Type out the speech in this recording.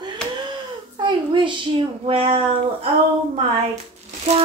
I wish you well. Oh my God.